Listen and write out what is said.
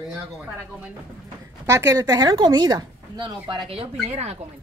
Para comer. Para que le trajeran comida. No, no, para que ellos vinieran a comer.